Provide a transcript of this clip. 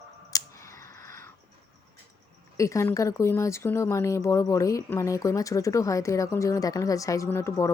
এখানকার কই মাছগুলো মানে বড় বড়ই, মানে কই মাছ ছোটো ছোটো হয়, তো এরকম যেগুলো দেখানো সাইজগুলো একটু বড়।